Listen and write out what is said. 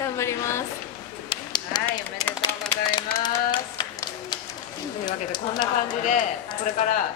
頑張ります。はい、おめでとうございます。というわけで、こんな感じでこれから。